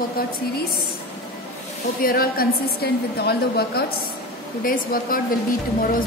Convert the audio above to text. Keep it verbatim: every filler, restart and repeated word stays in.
Workout series. Hope you are all consistent with all the workouts. Today's workout will be tomorrow's.